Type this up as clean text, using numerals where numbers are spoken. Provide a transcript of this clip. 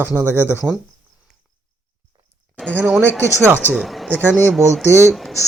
আপনাদেরকে দেখুন, এখানে অনেক কিছু আছে। এখানে বলতে।